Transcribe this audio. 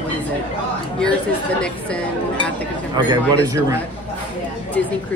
What is it? Yours is the Nixon at the Contemporary. Okay, what is your Disney Cruise.